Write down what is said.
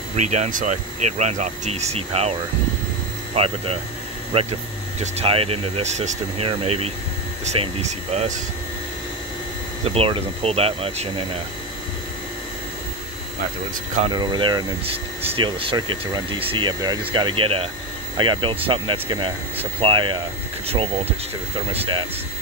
Redone so it runs off DC power. Probably put the rectif, just tie it into this system here, maybe the same DC bus. The blower doesn't pull that much, and then I have to run some conduit over there and then steal the circuit to run DC up there. I just got to get I got to build something that's going to supply the control voltage to the thermostats.